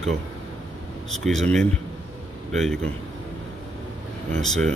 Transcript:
Go. Squeeze them in. There you go. That's it.